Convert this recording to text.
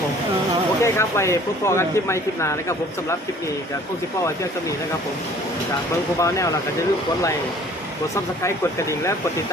โอเคครับไว้พบกันคลิปใหม่คลิปหน้านะครับผมสำหรับคลิปนี้ก็คงสิพ่อไว้เพียงเท่านี้นะครับผมจากเบิ้งผู้บ่าวแนวแล้วก็จะลืมกดไลค์กด Subscribe กดกระดิ่งและกดติดตาม